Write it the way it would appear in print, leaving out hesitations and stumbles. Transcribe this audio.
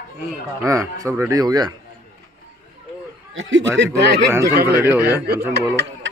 हाँ, सब रेडी हो गया। भाई, देखो, पूरा हैंडसम से रेडी हो गया, हैंडसम बोलो।